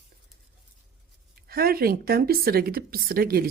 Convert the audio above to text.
Her renkten bir sıra gidip bir sıra geleceğim.